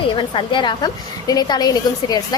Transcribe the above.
Even Sandhya ராகம், நினைத்தாலே இனிக்கும் சீரியல்ஸ்ல.